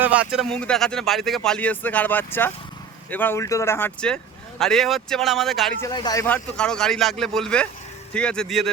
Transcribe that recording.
বাচ্চাটা মুখ দেখাচ্ছে না, বাড়ি থেকে পালিয়ে এসছে কার বাচ্চা, এবার উল্টো ধরে হাঁটছে। আর এ হচ্ছে এবার আমাদের গাড়ি চালায় ড্রাইভার, তো কারো গাড়ি লাগলে বলবে, ঠিক আছে, দিয়ে দেবে।